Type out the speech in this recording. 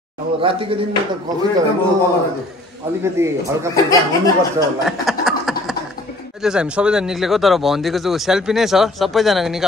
अब रातिको दिनमा त कफी त होइन, अलिकति हल्का फुल्का हुनुपर्छ होला। अहिले चाहिँ हामी सबैजना निक्लेको, तर भनिदिएको चाहिँ सेल्फी नै छ सबैजनाको निकाल।